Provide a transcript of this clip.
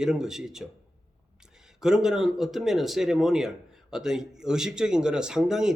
이런 것이 있죠. 그런 거는 어떤 면은 ceremonial, 어떤 의식적인 거는 상당히.